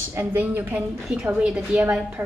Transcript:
And then you can take away the DIY.